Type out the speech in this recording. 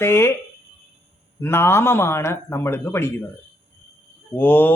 നാമമാണ് നമ്മളിന്ന് പഠിക്കുന്നത്.